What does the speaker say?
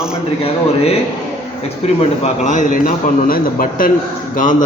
ஜாமெண்ட்ரிக்காக ஒரு எக்ஸ்பிரிமெண்ட் பார்க்கலாம். இதில் என்ன பண்ணணும்னா, இந்த பட்டன் காந்தம்.